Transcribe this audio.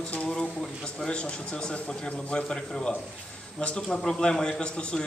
Цього року, і безперечно, що це все потрібно буде перекривати. Наступна проблема, яка стосується